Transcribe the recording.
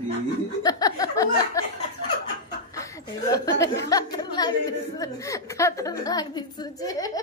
ଖତରନାକ ଦିଶୁଛେ।